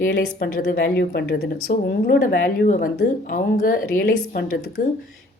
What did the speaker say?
Realise பண்ணுறது, value பண்ணுறதுன்னு. So உங்களோட வேல்யூவை வந்து அவங்க ரியலைஸ் பண்ணுறதுக்கு.